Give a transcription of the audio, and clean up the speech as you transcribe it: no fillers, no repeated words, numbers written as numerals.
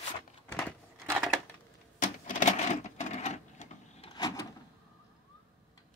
(no speech)